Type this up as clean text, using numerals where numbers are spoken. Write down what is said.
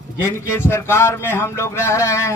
जिनकी सरकार में हम लोग रह रहे।